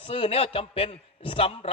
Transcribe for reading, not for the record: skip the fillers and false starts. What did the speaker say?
ซื้อแนวจำเป็นสำหรับ